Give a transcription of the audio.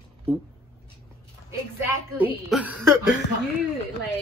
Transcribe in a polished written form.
Ooh. Exactly. You like.